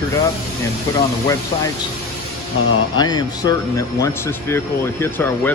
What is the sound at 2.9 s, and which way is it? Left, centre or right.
Speech, centre.